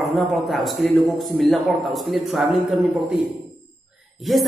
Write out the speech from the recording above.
पढ़ना पड़ता है, उसके लिए लोगों से मिलना पड़ता है, उसके लिए ट्रैवलिंग करनी पड़ती है। ये।